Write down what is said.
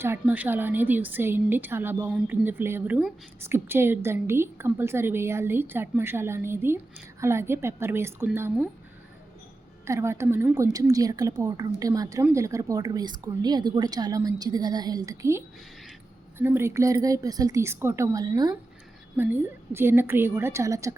చాట్ మసాలా అనేది యూస్ చేయండి, చాలా బాగుంటుంది ఫ్లేవరు. స్కిప్ చేయొద్దండి, కంపల్సరీ వేయాలి చాట్ మసాలా అనేది. అలాగే పెప్పర్ వేసుకుందాము. తర్వాత మనం కొంచెం జీలకర్ర పౌడర్ ఉంటే మాత్రం జీలకర్ర పౌడర్ వేసుకోండి, అది కూడా చాలా మంచిది కదా హెల్త్కి. మనం రెగ్యులర్గా ఈ పెసలు తీసుకోవటం వలన మన జీర్ణక్రియ కూడా చాలా చక్కగా.